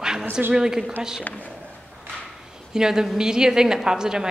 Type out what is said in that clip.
Wow, that's a really good question. You know, the immediate thing that pops into my